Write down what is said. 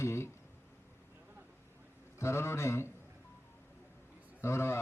త్వరలోనే గౌరవ.